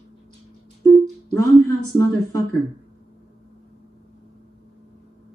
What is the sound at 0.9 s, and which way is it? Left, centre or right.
Music, centre.